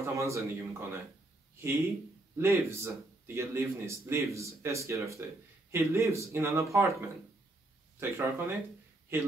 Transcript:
آپارتمان زندگی می‌کنه. He lives، دیگه live نیست، lives، s گرفته. He lives in an apartment. تکرار کنید. He.